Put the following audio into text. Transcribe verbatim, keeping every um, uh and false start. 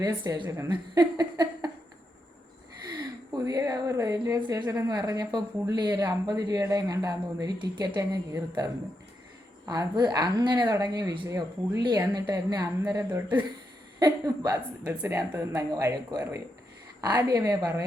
സ്റ്റേഷനെന്ന്. Puthiyakavu railway സ്റ്റേഷനെന്ന് പറഞ്ഞപ്പോൾ പുള്ളി ഒരു അമ്പത് രൂപയുടെ എങ്ങാണ്ടാന്ന് തോന്നുന്നു ഒരു ടിക്കറ്റ് അങ്ങ് കീറി തന്നു. അത് അങ്ങനെ തുടങ്ങിയ വിഷയം. പുള്ളി എന്നിട്ട് എന്നെ അന്നേരം തൊട്ട് ബസ് ബസ്സിനകത്ത് നിന്നങ്ങ് വഴക്ക് പറയും. ആദ്യമേ പറയും.